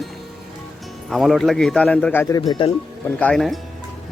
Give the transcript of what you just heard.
आम्हाला वाटलं की इथं आल्यानंतर काहीतरी भेटेल, पण काय नाही.